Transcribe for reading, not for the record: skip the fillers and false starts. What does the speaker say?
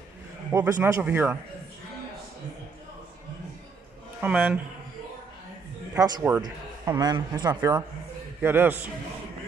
Well, it's nice over here. Oh man. Password. Oh man, it's not fair. Yeah, it is.